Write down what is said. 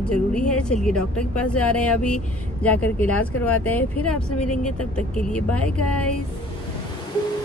ज़रूरी है। चलिए डॉक्टर के पास जा रहे हैं, अभी जाकर के इलाज करवाते हैं, फिर आपसे मिलेंगे। तब तक के लिए बाय गाइस।